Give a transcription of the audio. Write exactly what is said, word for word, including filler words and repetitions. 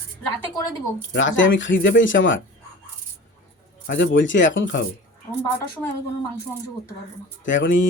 রাতে করে দিব। রাতে আমি খিদে পেয়েছি আমার। আচ্ছা বলছি এখন খাবো। এখন বারোটার সময় আমি কোনো মাংস মাংস করতে পারবো না। তো এখনই।